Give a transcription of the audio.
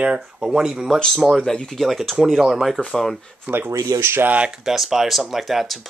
Or one even much smaller than that. You could get like a $20 microphone from like Radio Shack, Best Buy, or something like that to